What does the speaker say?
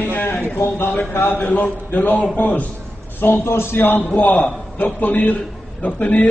Comme dans le cas de l'Holocauste, sont aussi en droit d'obtenir.